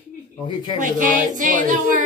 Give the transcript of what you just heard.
Oh, he came to the right place.